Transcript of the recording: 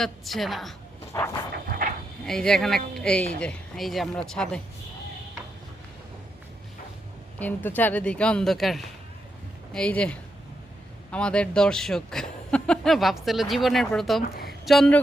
যাচ্ছে না। এই যে এখানে এই যে আমরা ছাদে, কিন্তু চারিদিকে অন্ধকার। এই যে আমাদের দর্শক ভাবছিল জীবনের প্রথম চন্দ্র।